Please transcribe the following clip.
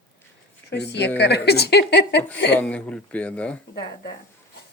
Щось є, коротше. Оксани Гульпе, да? Да.